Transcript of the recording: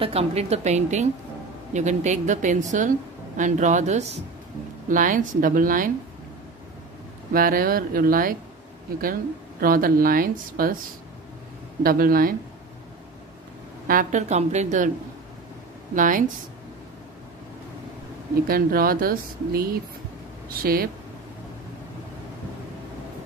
To complete the painting, you can take the pencil and draw this lines, double line. Wherever you like, you can draw the lines first, double line. After complete the lines, you can draw this leaf shape.